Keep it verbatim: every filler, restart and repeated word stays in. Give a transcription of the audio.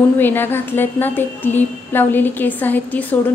दोन वेण्या घातल्यात ना, ते क्लिप लावलेली केस आहेत ती सोडून.